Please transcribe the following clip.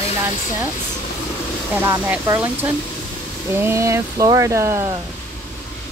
99 cents. And I'm at Burlington in Florida.